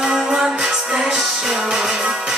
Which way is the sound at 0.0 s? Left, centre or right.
Centre.